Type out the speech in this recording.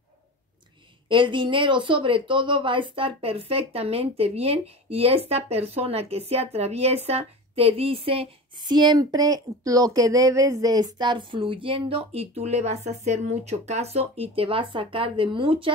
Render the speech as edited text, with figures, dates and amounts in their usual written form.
El dinero sobre todo va a estar perfectamente bien y esta persona que se atraviesa te dice siempre lo que debes de estar fluyendo y tú le vas a hacer mucho caso y te va a sacar de muchas.